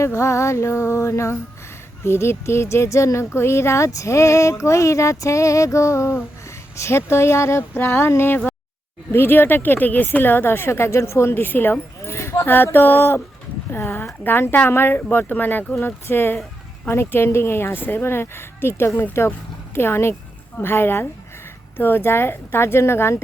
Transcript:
ভালো না। পিরিতি যেজন কইরাছে কইরাছে গো, সে তো আর প্রাণে। ভিডিওটা কেটে গেছিল দর্শক, একজন ফোন দিছিল। তো গানটা আমার বর্তমানে এখন হচ্ছে অনেক ট্রেন্ডিংয়ে আছে, মানে টিকটক মিকটককে অনেক ভাইরাল। তো তার জন্য গানটা।